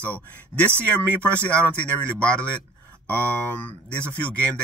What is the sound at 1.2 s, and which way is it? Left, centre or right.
Speech, centre.